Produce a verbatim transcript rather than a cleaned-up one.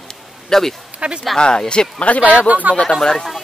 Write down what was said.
Udah habis? Habis, Bang. Ah, ya sip. Makasih Pak ya, Bu. Semoga tambah laris.